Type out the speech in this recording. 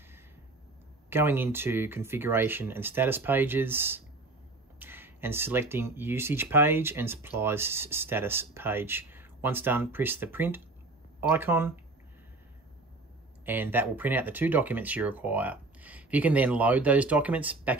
Going into configuration and status pages and selecting usage page and supplies status page. Once done, press the print icon and that will print out the two documents you require. You can then load those documents back.